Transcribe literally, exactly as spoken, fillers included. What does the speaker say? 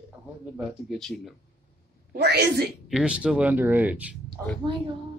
I wasn't about to get you no. Where is it? You're still underage. Oh my god.